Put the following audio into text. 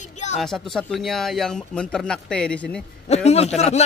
Satu-satunya yang menternak teh di sini. Menternak.